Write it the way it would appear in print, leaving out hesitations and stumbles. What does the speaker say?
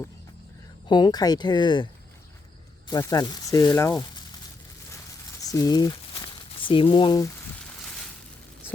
หงส์ไข่เธอ ว่าซั่น ชื่อลาว สีม่วง